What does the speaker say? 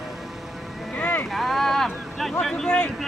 Okay.